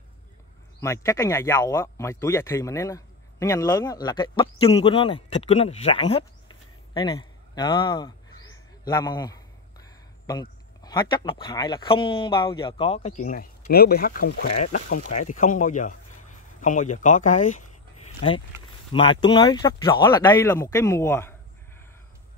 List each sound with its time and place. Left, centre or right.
0.7 s speech: centre
18.9 s speech: centre